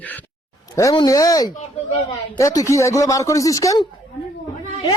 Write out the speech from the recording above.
এ মুন্নি, এই এ তুই কি এগুলো বার করেছিস কেন?